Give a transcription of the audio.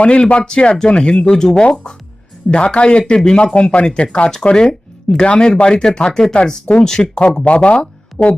অনিল বাগচী একজন হিন্দু যুবক, ঢাকায় একটি বীমা কোম্পানিতে কাজ করে। গ্রামের বাড়িতে থাকে তার স্কুল শিক্ষক বাবা ও।